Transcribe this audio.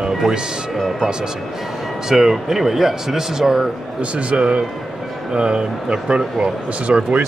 Voice processing. So anyway, yeah. So this is our voice.